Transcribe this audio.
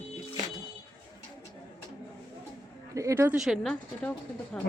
এটাও তো শেড না? এটাও কিন্তু খারাপ।